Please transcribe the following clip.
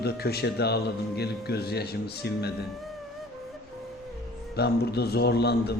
Köşede ağladım, gelip gözyaşımı silmedin. Ben burada zorlandım.